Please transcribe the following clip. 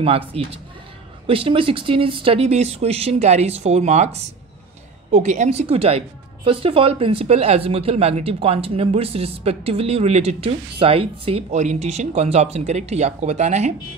Marks each. Question number 16 is study based question, carries 4 marks. Okay, MCQ type. First of all, principal, azimuthal, magnetic quantum numbers respectively related to size, shape, orientation. कौन सा option correct है ये आपको बताना है।